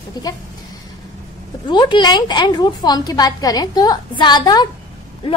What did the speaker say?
ठीक है। Root length and root form की बात करें तो ज्यादा।